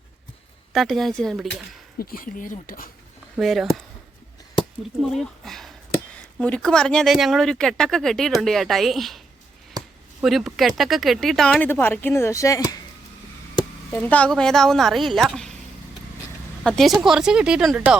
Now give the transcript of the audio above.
തട്ട് ഞാൻ ഇച്ചിരി നേരം പിടിക്കാം. വേര് മുട്ട. വേരോ? മുരുക്ക് മറിയോ? മുരുക്ക് മറിഞ്ഞതേ ഞങ്ങളൊരു കെട്ടൊക്കെ കെട്ടിയിട്ടുണ്ട് ചേട്ടായി. ഒരു കെട്ടൊക്കെ കെട്ടിയിട്ടാണ് ഇത് പറിക്കുന്നത്. പക്ഷേ എന്താകും ഏതാവും അറിയില്ല. അത്യാവശ്യം കുറച്ച് കിട്ടിയിട്ടുണ്ട് കേട്ടോ.